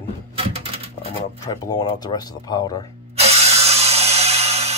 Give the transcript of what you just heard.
I'm going to try blowing out the rest of the powder.